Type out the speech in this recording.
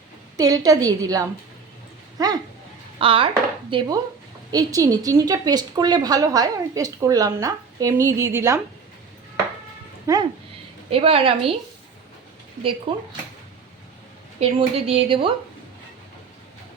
তেলটা দিয়ে দিলাম। হ্যাঁ, আর দেব এই চিনি। চিনিটা পেস্ট করলে ভালো হয়, আমি পেস্ট করলাম না, এমনি দিয়ে দিলাম। হ্যাঁ, এবার আমি দেখুন এর মধ্যে দিয়ে দেব।